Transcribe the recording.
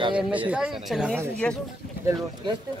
El mezcal, cenizo y esos de los que este.